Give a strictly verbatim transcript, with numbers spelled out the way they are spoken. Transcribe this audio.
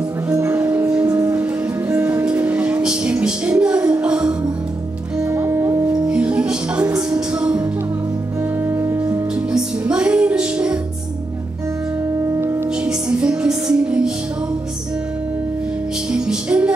Ich leg mich in deine Arme, hier riecht alles vertraut. Du nimmst mir meine Schmerzen, schließ sie weg, lässt sie nicht raus. Ich leg mich in